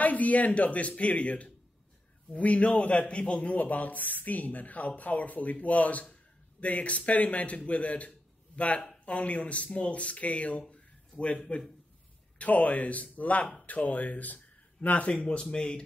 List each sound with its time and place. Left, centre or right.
0.0 s speech: left
10.7 s a sound: left
12.4 s speech: left
15.0 s speech: left